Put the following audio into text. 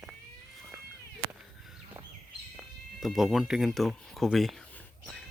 তো ভবনটি কিন্তু খুবই।